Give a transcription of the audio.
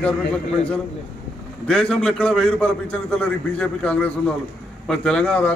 కార్మికులకు పెన్షన్. దేశంలో ఎక్కడ 1000 రూపాయల పింఛన్ ఇస్తలేరు ఈ బీజేపీ కాంగ్రెస్ ఉన్న వాళ్ళు. మరి తెలంగాణ.